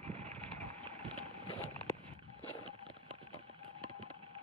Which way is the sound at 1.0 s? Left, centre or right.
Centre.